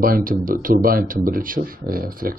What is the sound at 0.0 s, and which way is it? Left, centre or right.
Speech, right.